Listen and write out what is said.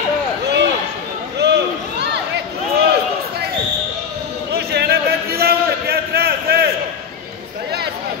Слушай, она подняла уже 5 раз. Стоять!